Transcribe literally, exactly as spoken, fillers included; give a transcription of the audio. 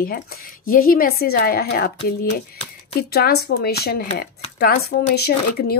है। यही मैसेज आया है आपके लिए कि ट्रांसफॉर्मेशन है, ट्रांसफॉर्मेशन एक न्यू।